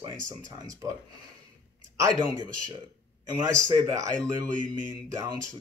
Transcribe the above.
Sometimes, but I don't give a shit. And when I say that, I literally mean down to